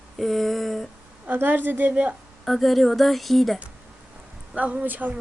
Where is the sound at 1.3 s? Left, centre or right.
Right.